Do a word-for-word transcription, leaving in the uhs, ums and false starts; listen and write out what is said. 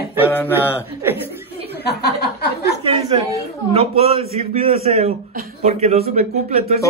Para nada. Es que dice, no puedo decir mi deseo porque no se me cumple. Entonces.